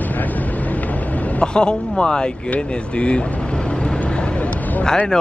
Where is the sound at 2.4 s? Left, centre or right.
Left.